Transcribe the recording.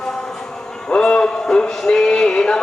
ఓం పూష్ణే.